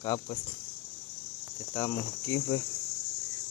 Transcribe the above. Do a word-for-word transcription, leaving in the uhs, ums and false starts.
Acá pues estamos aquí pues.